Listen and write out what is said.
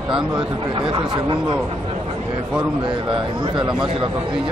Es el segundo fórum de la industria de la masa y la tortilla.